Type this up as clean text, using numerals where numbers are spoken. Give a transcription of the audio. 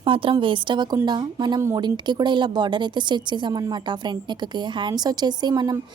మాత్రం వేస్ట్ అవ్వకుండా మనం మూడింటికి కూడా ఇలా బార్డర్ అయితే స్టిచ్ చేసామన్నమాట. ఫ్రంట్ నెక్కి హ్యాండ్స్ వచ్చేసి మనం.